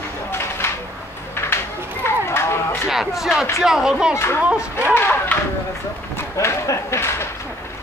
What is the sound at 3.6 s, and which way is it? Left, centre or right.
Speech, centre.